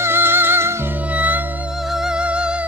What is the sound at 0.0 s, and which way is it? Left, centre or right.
Music, right.